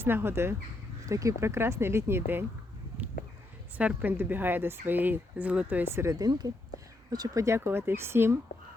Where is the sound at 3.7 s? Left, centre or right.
Centre.